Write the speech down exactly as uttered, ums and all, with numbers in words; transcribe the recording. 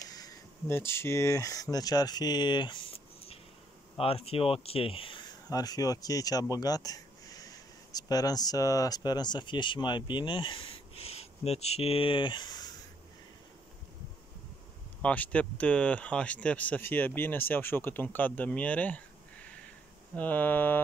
Deci, deci ar fi, ar fi ok. Ar fi ok ce a băgat. Sperăm să, sperăm să fie și mai bine. Deci aștept, aștept să fie bine, să iau și eu cât un cat de miere.